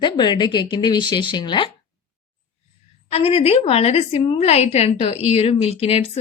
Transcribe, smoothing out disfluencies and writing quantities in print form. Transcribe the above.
Birthday കേക്കിന്റെ വിശേഷങ്ങള്. അങ്ങനെ ഇത് വളരെ സിമ്പിൾ ആയിട്ടാണ് കേട്ടോ ഈ ഒരു മിൽക്കി നട്ട്സ്.